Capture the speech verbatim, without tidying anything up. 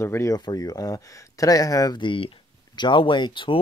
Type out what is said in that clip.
Video for you. Uh, today I have the Jaway tool.